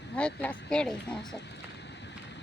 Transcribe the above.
High class કેળી છે અસલ.